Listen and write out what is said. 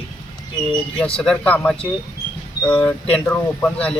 या सदर कामाचे टेंडर ओपन झाले.